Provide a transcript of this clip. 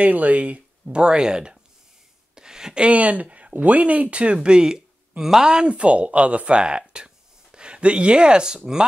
Daily bread. And we need to be mindful of the fact that yes,